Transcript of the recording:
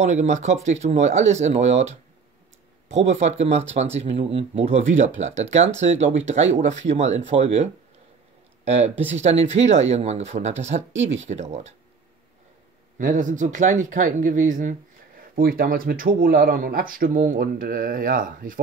Vorne gemacht, Kopfdichtung neu, alles erneuert. Probefahrt gemacht, 20 Minuten, Motor wieder platt. Das Ganze, glaube ich, 3 oder 4 Mal in Folge, bis ich dann den Fehler irgendwann gefunden habe. Das hat ewig gedauert. Ne, das sind so Kleinigkeiten gewesen, wo ich damals mit Turboladern und Abstimmung und ja, ich